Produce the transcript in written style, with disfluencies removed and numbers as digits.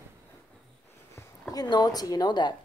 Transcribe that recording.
You're naughty, you know that.